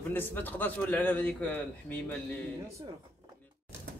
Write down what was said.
بالنسبة تقدر تولع على هذيك الحميمة اللي Bien sûr.